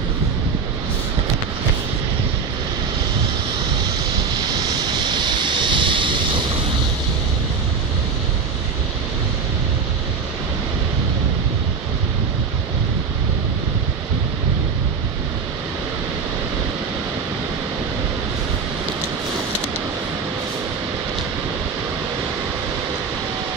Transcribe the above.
(no speech)